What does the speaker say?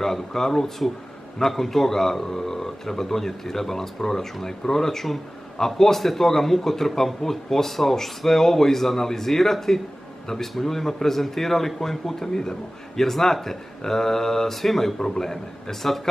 Gradu Karlovcu. Nakon toga treba donijeti rebalans proračuna i proračun, a poslije toga mukotrpan posao sve ovo izanalizirati da bismo ljudima prezentirali kojim putem idemo. Jer znate, svi imaju probleme. E sad,